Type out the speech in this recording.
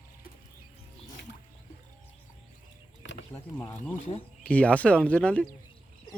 কি মানুষ? কি আছে অরিজিনালি?